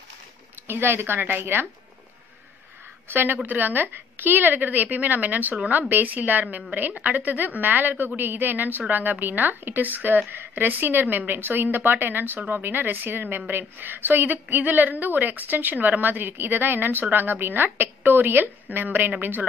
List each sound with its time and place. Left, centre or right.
0.7 s a woman's voice: right
3.1 s a woman's voice: right